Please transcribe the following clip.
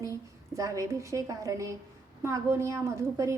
जावे भिक्षे कारणे. मागोनिया मधुकरी.